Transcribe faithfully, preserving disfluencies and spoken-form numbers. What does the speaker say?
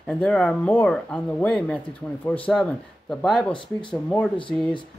And there are more on the way, Matthew twenty-four seven. The Bible speaks of more disease.